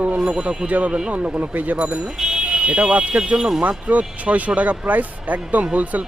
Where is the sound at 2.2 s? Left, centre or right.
Centre.